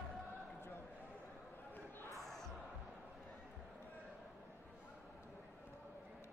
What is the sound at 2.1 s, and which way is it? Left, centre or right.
Music, centre.